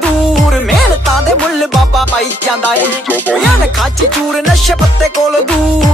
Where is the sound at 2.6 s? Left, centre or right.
Left.